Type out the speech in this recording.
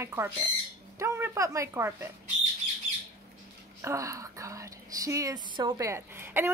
My carpet. Don't rip up my carpet. Oh, God. She is so bad. Anyway.